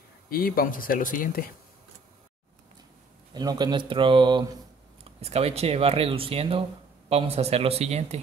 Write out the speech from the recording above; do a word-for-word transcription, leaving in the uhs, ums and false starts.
Y vamos a hacer lo siguiente. En lo que nuestro escabeche va reduciendo, vamos a hacer lo siguiente.